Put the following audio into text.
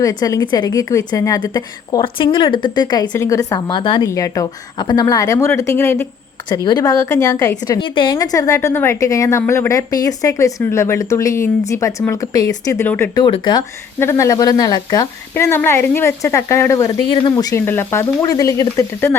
വെച്ച് അല്ലെങ്കിൽ ചിരകിയൊക്കെ വെച്ച് കഴിഞ്ഞാൽ ആദ്യത്തെ കുറച്ചെങ്കിലും എടുത്തിട്ട് കഴിച്ചില്ലെങ്കിൽ ഒരു സമാധാനം ഇല്ല കേട്ടോ. അപ്പം നമ്മൾ അരമുറി എടുത്തെങ്കിൽ അതിന്റെ ചെറിയൊരു ഭാഗമൊക്കെ ഞാൻ കഴിച്ചിട്ടുണ്ട്. ഈ തേങ്ങ ചെറുതായിട്ടൊന്ന് വഴറ്റി കഴിഞ്ഞാൽ നമ്മളിവിടെ പേസ്റ്റാക്കി വെച്ചിട്ടുണ്ടല്ലോ, വെളുത്തുള്ളി, ഇഞ്ചി, പച്ചമുളക് പേസ്റ്റ് ഇതിലോട്ട് ഇട്ട് കൊടുക്കുക. എന്നിട്ട് നല്ലപോലെ ഒന്ന് ഇളക്കുക. പിന്നെ നമ്മൾ അരിഞ്ഞ് വെച്ച തക്കാളി അവിടെ വെറുതെ ഇരുന്ന് മുഷിയുണ്ടല്ലോ, അപ്പോൾ അതും കൂടി ഇതിലേക്ക് എടുത്തിട്ടിട്ട്.